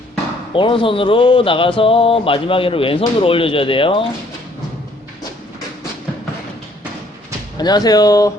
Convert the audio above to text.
오른손으로 나가서 마지막에는 왼손으로 올려줘야 돼요. 안녕하세요.